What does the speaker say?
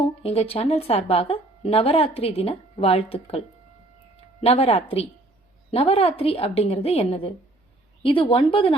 எங்கள் சேனல் சார்பாக நவராத்திரி தின வாழ்த்துக்கள். நவராத்திரி அப்படிங்கிறது என்னது? இது 9.